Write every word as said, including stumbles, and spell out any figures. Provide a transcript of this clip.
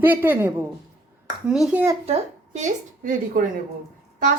বেটে নেব, মিহি একটা পেস্ট রেডি করে নেব। তার।